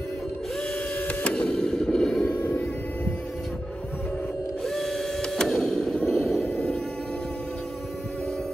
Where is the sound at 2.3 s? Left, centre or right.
Left.